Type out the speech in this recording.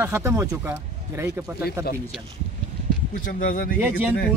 ख़त्म हो चुका, गिराई का पता तब भी नहीं चला। कुछ अंदाजा नहीं। ये जैन।